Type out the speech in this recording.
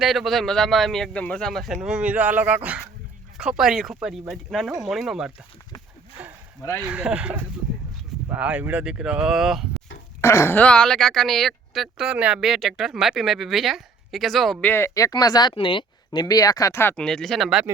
તો બધા મજામાં, એમ એકદમ મજામાં છે ને. મમ્મી જો આલો કાકો ખપારી ખપારી બાજી. ના ના, મોણી નો મારતા. હા, એવડો દીકરો. જો આલે કાકાને એક ટ્રેક્ટર ને આ બે ટ્રેક્ટર માપી માપી ભર્યા. કે જો બે એકમાં જાત ને બે આખા થાત ને, એટલે છે ને બાપી.